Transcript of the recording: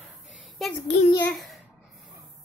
Jak zginie.